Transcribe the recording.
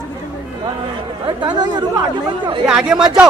अरे टर्न नहीं है, रुको, आगे मत जाओ। ये आगे मत जाओ।